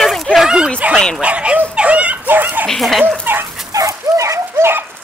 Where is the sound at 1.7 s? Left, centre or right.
Right.